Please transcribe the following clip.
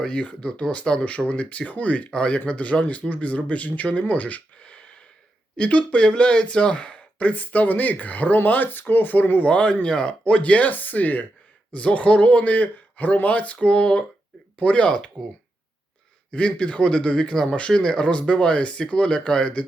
Їх до того стану, що вони психують, а як на державній службі зробити нічого не можеш. І тут появляється представник громадського формування Одеси з охорони громадського порядку. Він підходить до вікна машини, розбиває стекло, лякає.